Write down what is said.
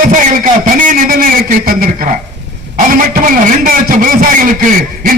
விவசாயிகளுக்காக தனி நிதிநிலைக்கு தந்திருக்கிறார். அது மட்டுமல்ல, 2 லட்சம் விவசாயிகளுக்கு.